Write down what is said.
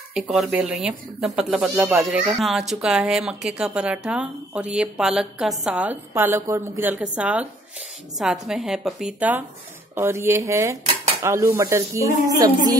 एक और बेल रही है एकदम पतला पतला बाजरे का। हाँ, आ चुका है मक्के का पराठा और ये पालक का साग, पालक और मूंग की दाल का साग, साथ में है पपीता और ये है आलू मटर की सब्जी।